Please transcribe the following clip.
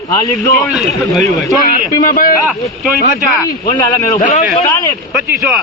હા, લીધો. 24, 24, 50, 2500.